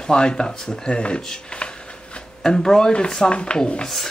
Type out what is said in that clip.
Applied that to the page. Embroidered samples.